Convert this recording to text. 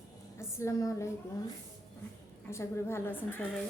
আসসালামু আলাইকুম, আশা করি ভালো আছেন সবাই।